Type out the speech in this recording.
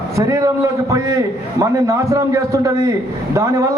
శరీరంలోకి పోయి మనని నాశనం చేస్తుంటది. దానివల్ల.